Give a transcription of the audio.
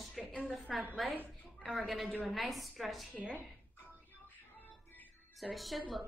Straighten the front leg, and we're gonna do a nice stretch here. So it should look